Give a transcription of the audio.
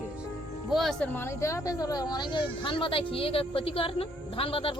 বয়সের মানুষ দেখা পেয়েছে, অনেকে ধান বাদায় খেয়ে ক্ষতি করে না, ধান বাদার।